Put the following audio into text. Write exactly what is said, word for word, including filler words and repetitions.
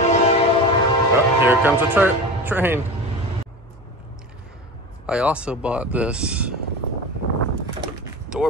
Oh, here comes a tra- train. I also bought this door.